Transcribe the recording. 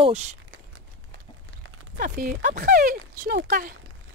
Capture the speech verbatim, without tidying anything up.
صافي. Après شنو وقع؟